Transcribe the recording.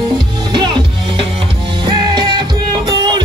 Every morning.